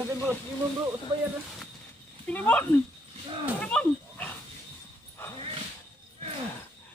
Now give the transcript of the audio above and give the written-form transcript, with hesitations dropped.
Bro, Pilimon bro, sabayan na. Pilimon! Pilimon!